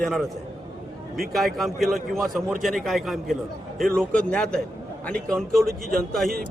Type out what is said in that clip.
देणारच आहे. मी काय काम केलं किंवा समोरच्याने काय काम केलं हे लोक ज्ञात आहेत आणि कणकवलीची जनता ही.